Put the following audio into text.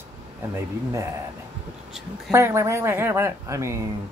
And they be mad. Okay. I mean,